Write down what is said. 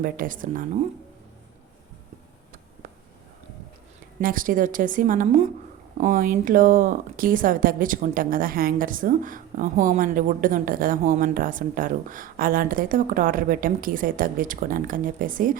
పెట్టేస్తున్నాను. నెక్స్ట్ ఇది వచ్చేసి మనము ఇంట్లో కీస్ అవి తగిలించుకుంటాం కదా, హ్యాంగర్స్, హోమ్ అని వుడ్ది ఉంటుంది కదా, హోమ్ అని రాసి ఉంటారు. అలాంటిదైతే ఒకటి ఆర్డర్ పెట్టాము కీస్ అయితే తగిలించుకోవడానికి అని చెప్పేసి.